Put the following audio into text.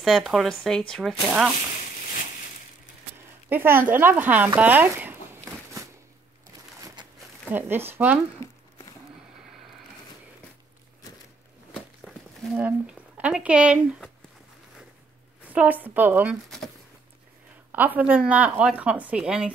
Their policy to rip it up. We found another handbag. Get this one. And again, slice the bottom. Other than that, I can't see any.